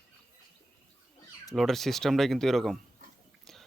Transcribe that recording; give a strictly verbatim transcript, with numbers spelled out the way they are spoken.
লোডের সিস্টেমটাই কিন্তু এরকম।